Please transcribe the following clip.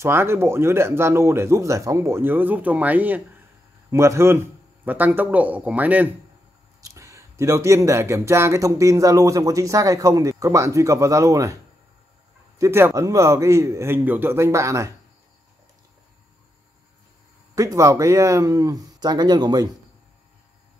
Xóa cái bộ nhớ đệm Zalo để giúp giải phóng bộ nhớ, giúp cho máy mượt hơn và tăng tốc độ của máy lên. Thì đầu tiên để kiểm tra cái thông tin Zalo xem có chính xác hay không thì các bạn truy cập vào Zalo này. Tiếp theo ấn vào cái hình biểu tượng danh bạ này, kích vào cái trang cá nhân của mình.